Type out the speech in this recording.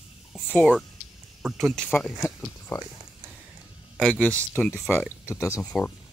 4 or 25, 25. August 25, 2004.